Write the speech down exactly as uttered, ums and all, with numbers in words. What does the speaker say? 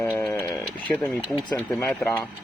siedem i pół centymetra.